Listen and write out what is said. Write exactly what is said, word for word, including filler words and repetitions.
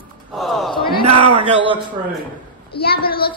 No, I got Luxray. Yeah, but it looks.